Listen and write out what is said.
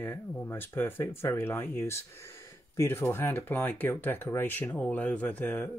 Almost perfect, very light use. Beautiful hand applied gilt decoration all over the